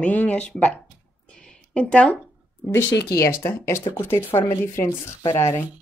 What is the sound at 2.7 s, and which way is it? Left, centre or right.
Speech, left.